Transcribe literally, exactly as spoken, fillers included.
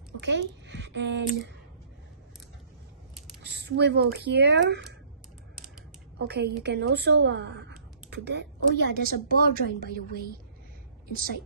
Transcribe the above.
Okay, and swivel here. Okay, you can also uh, put that. Oh yeah, there's a ball joint, by the way, inside.